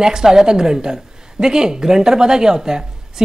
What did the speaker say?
Next आ जाता है guarantor. देखिए गारंटर पता क्या होता है?